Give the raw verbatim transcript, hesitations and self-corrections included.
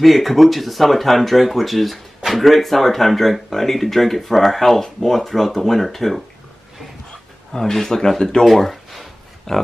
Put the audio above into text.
Me, a kombucha is a summertime drink, which is a great summertime drink, but I need to drink it for our health more throughout the winter too. I was just looking at the door.